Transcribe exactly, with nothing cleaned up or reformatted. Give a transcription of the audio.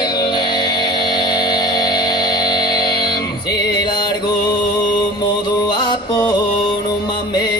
Si largo modo apo non.